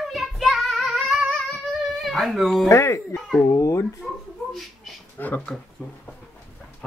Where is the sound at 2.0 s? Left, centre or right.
Centre.